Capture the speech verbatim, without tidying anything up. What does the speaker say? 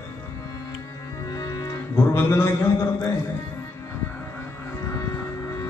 गुरु वंदना क्यों करते हैं?